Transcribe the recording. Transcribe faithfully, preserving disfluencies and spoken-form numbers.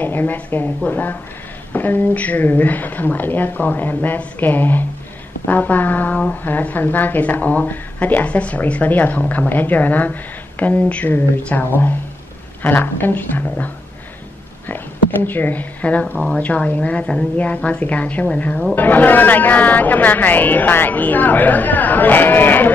Hermès 嘅 boot 啦，跟住同埋呢一個 Hermès 嘅包包係啦，襯翻。其實我喺啲 accessories 嗰啲又同琴日一樣啦，跟住就係啦，跟住就嚟咯，係跟住係啦，我再影啦一陣，依家趕時間出門口。Hello，大家，今日係百日宴，誒。